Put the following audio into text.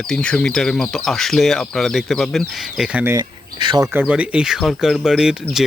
300 মিটারের মতো আসলে আপনারা দেখতে পাবেন এখানে সরকার বাড়ি। এই সরকার বাড়ির যে